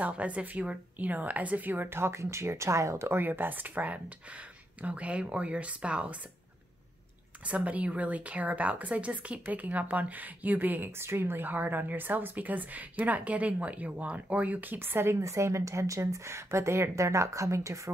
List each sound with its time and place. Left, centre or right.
0.0 s speech: centre
7.4 s speech: centre; by 17.9 s right